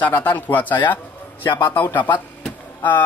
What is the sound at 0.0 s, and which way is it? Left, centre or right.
Speech, left.